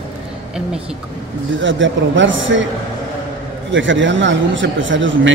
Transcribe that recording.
en México. De aprobarse, ¿dejarían a algunos empresarios